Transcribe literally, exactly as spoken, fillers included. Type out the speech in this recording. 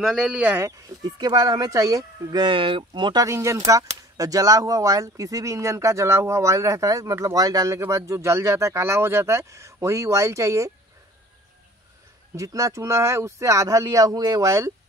चूना ले लिया है। इसके बाद हमें चाहिए मोटर इंजन का जला हुआ ऑयल। किसी भी इंजन का जला हुआ ऑयल रहता है, मतलब ऑयल डालने के बाद जो जल जाता है, काला हो जाता है, वही ऑयल चाहिए। जितना चूना है उससे आधा लिया हुआ ऑयल।